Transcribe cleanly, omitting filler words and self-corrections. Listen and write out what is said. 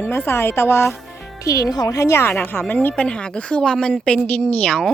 มาใส่แต่ว่าที่ดินของท่านยานะคะมันมีปัญหาก็คือว่ามันเป็นดินเหนียว